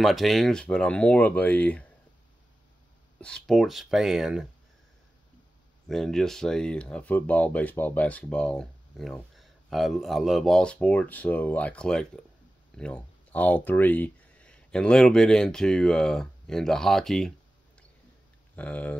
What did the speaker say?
My teams, but I'm more of a sports fan than just say a football, baseball, basketball. You know, I love all sports, so I collect, you know, all three, and a little bit into hockey.